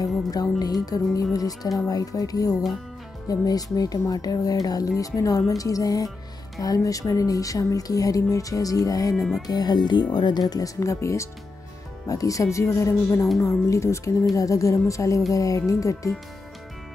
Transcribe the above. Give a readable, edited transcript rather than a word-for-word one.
वो ब्राउन नहीं करूँगी, बस इस तरह वाइट वाइट ही होगा जब मैं इसमें टमाटर वगैरह डाल दूँगी। इसमें नॉर्मल चीज़ें हैं, लाल मिर्च मैंने नहीं शामिल की, हरी मिर्च है, ज़ीरा है, नमक है, हल्दी और अदरक लहसुन का पेस्ट। बाकी सब्ज़ी वगैरह मैं बनाऊँ नॉर्मली तो उसके अंदर मैं ज़्यादा गरम मसाले वगैरह ऐड नहीं करती।